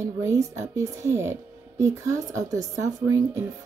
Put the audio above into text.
And raised up his head because of the suffering.